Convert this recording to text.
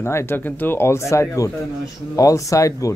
না, এটা কিন্তু all side good, all side good.